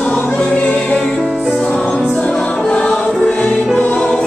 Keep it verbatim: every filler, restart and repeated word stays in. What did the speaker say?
So many songs about rainbows.